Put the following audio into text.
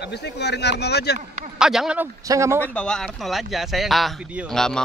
Habis ini keluarin Arnold aja. Ah jangan Om, saya nggak mau. Bawa Arnold aja, saya nggak video. Nggak mau.